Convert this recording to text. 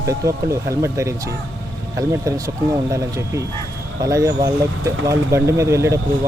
ప్రతి ఒక్కరు హెల్మెట్ ధరించి సుఖంగా ఉండాలని చెప్పి, అలాగే వాళ్ళు బండి మీద వెళ్ళేటప్పుడు.